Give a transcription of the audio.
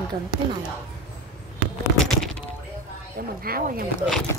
Cần cái này để mình tháo ra nha mọi người.